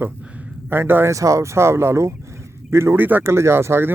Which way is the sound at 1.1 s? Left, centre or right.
Right.